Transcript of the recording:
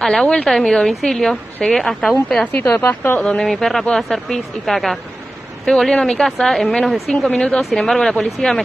A la vuelta de mi domicilio llegué hasta un pedacito de pasto donde mi perra puede hacer pis y caca. Estoy volviendo a mi casa en menos de 5 minutos, sin embargo la policía me